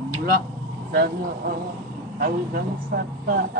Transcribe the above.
Mula sa noo hanggang sa paa.